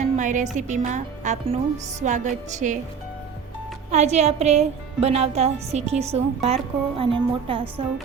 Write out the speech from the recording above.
My રેસીપીમાં આપનું સ્વાગત છે. આજે આપણે બનાવતા શીખીશું બાળકો અને મોટા સૌ.